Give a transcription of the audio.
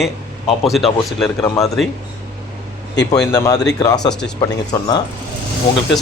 ஆப்போசிட்டில் இருக்கிற மாதிரி இப்போ இந்த மாதிரி கிராஸாக ஸ்டிச் பண்ணிங்க சொன்னால் உங்களுக்கு.